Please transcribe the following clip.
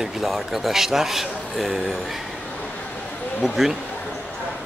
Sevgili arkadaşlar, bugün